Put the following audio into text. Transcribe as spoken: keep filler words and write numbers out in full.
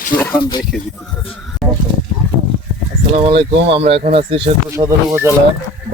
আসসালামু আলাইকুম, আমরা এখন আছি শেরপুর সদর উপজেলার।